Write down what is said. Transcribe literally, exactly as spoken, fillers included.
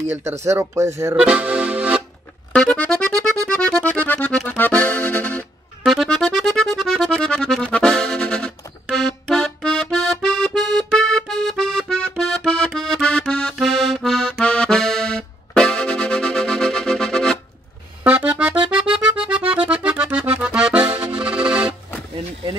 Y el tercero puede ser... En, en